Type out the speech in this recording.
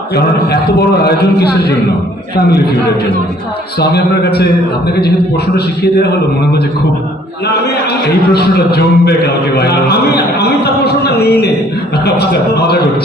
কারণ এত বড় আয়োজন কিসের জন্য? ফ্যামিলি ফিউডের জন্য। সো আমি আপনার কাছে, আপনাকে যেহেতু প্রশ্নটা শিখিয়ে দেওয়া হলো, মনে হলো যে খুব না, আমি এই প্রশ্নটা জমবে কালকে ভাই। আমি তার প্রশ্নটা নিই নে। আচ্ছা, মজা করছি।